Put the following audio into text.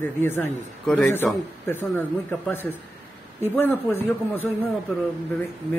De 10 años. Correcto. Entonces son personas muy capaces. Y bueno, pues yo como soy nuevo, pero me